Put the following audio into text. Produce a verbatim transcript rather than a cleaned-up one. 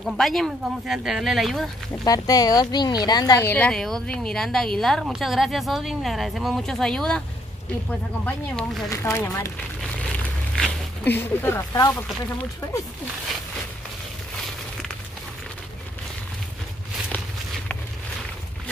Acompáñenme, vamos a ir a entregarle la ayuda. De parte de Osvin Miranda Aguilar. De Osvin Miranda Aguilar. Muchas gracias, Osvin, le agradecemos mucho su ayuda. Y pues acompáñenme, vamos a ver si está doña Mari. Un poquito arrastrado porque pesa mucho esto.